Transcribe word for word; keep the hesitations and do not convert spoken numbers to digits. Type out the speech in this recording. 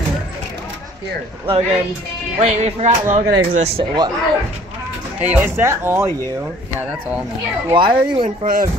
Here. Logan. Wait, we forgot Logan existed. What? Hey, is that all you? Yeah, that's all me. Why are you in front of